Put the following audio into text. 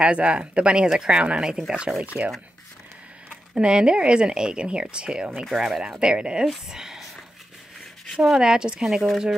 The bunny has a crown on. I think that's really cute. And then there is an egg in here too. Let me grab it out. There it is. So all that just kind of goes